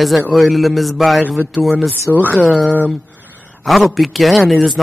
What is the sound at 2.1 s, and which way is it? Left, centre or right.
Speech, left.